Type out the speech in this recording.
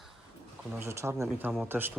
W kolorze czarnym i tam o też.